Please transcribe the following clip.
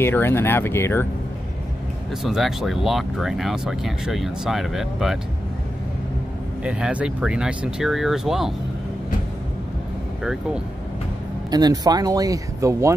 And the Navigator. This one's actually locked right now, so I can't show you inside of it, but it has a pretty nice interior as well. Very cool. And then finally, the one.